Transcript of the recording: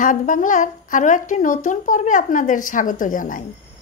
স্বাদ বাংলার আরও একটি নতুন পর্বে আপনাদের স্বাগত জানাই।